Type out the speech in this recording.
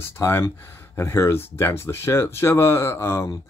Time. And here's Dance the Shiva.